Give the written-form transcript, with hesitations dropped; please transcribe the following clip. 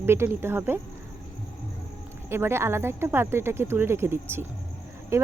বেটে নিতে হবে। এবারে আলাদা একটা পাত্রে এটাকে তুলে রেখে দিচ্ছি।